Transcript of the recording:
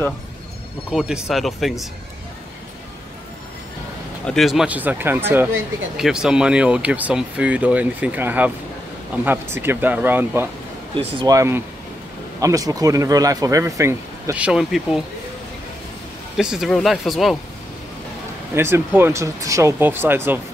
To record this side of things. I do as much as I can to give some money or give some food or anything I have. I'm happy to give that around, but this is why I'm just recording the real life of everything. Just showing people this is the real life as well. And it's important to show both sides of